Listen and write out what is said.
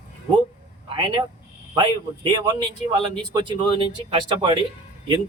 ఆయన by day one నుంచి వాళ్ళని తీసుకొచ్చిన రోజు నుంచి కష్టపడి.